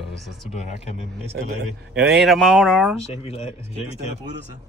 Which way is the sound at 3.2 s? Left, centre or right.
Left.